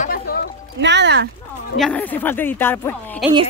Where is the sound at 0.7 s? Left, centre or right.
Right.